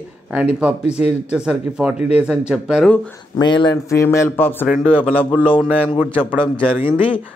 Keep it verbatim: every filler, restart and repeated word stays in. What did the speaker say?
And ఈ puppies age వచ్చేసరికి forty days అని చెప్పారు. Male and female pups రెండు అవైలబుల్లో ఉన్నాయని కూడా చెప్పడం జరిగింది.